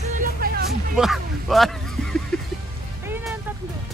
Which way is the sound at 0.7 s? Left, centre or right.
Centre.